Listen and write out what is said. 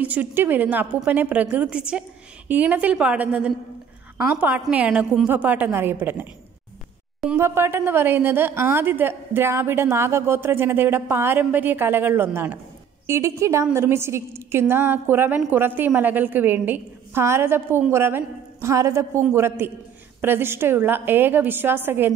ചുറ്റുമിരുന്ന് അപ്പൂപ്പനെ പ്രകീർത്തിച്ച് ഈണത്തിൽ പാടുന്നതിന് ആ പാട്ടിനെയാണ് കുംഭപ്പാട്ടെന്നറിയപ്പെടുന്നത്. കുംഭപ്പാട്ടെന്ന് പറയുന്നത് ആദി ദ്രാവിഡ നാഗഗോത്ര ജനതയുടെ പാരമ്പര്യ കലകളിലൊന്നാണ്. ഇടുക്കി ഡാം നിർമ്മിച്ചിരിക്കുന്ന കുറവൻ കുറത്തി മലകൾക്ക് വേണ്ടി ഭാരതപ്പൂങ്കുറവൻ ഭാരതപ്പൂങ്കുറത്തി പ്രതിഷ്ഠയുള്ള ഏക വിശ്വാസ കേന്ദ്രം.